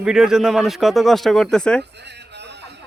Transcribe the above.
ভিডিওর জন্য মানুষ কত কষ্ট করতেছে।